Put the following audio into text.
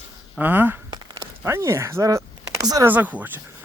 Ага. А ні, зараз, зараз захоче.